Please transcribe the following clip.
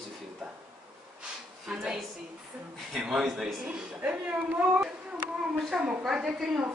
Filter. I'm not used to it. Mom is not used to filter. Èmi ò mọ̀, mo ṣàmọ̀ pé á jẹ́ kéèyàn.